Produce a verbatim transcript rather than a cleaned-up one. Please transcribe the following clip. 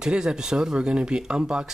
Today's episode, we're going to be unboxing.